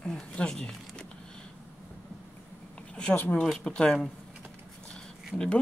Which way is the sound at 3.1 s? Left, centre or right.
Left.